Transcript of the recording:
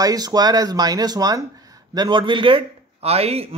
I square as minus 1, then what we'll get? I